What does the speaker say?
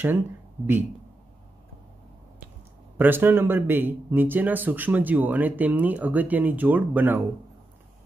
બી. પ્રશ્ન નંબર 2, નીચેના સૂક્ષ્મજીવો અને તેમની અગત્યની જોડ બનાવો.